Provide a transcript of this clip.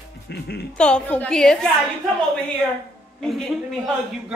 Thoughtful gifts. Sky, you come over here and let me hug you, girl.